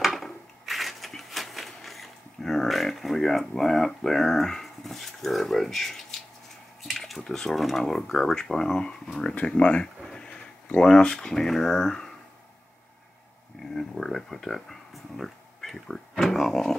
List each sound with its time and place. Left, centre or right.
0.0 s a sound: centre
6.8 s speech: centre
13.7 s speech: centre